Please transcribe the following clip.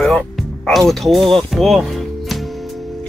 아우, 더워갖고.